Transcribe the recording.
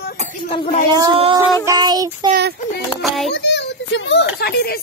Hello guys.